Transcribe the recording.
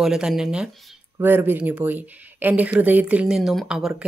പോലെ തന്നെ വേർപിരിഞ്ഞു പോയി. എന്റെ ഹൃദയത്തിൽ നിന്നും അവർക്ക്.